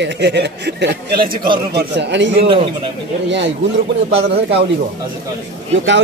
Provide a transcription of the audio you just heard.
यसलाई चाहिँ गर्नुपर्छ। अनि यो यहाँ गुन्द्रुक पनि उत्पादन छ काउलीको। हजुर, यो।